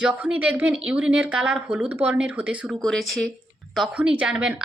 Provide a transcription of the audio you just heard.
যখনই দেখবেন ইউরিনের কালার হলুদ বর্ণের হতে শুরু করেছে, তখনই জানবেন।